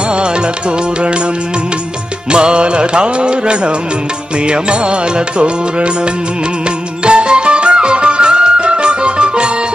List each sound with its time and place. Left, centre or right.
2.3 s music: right
7.1 s music: right